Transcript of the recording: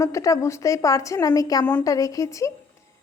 ঘনত্বটা বুঝতেই পারছেন আমি কেমনটা রেখেছি।